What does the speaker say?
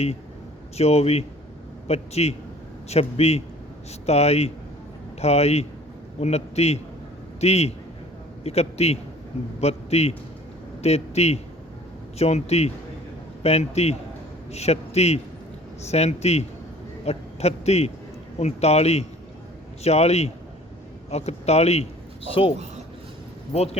24, 25, 26, 27, 28, 29, 30, 31, 32, 33, 34, 35, 36, 37, 38, 39, 40, 41, 100। ਬਹੁਤ।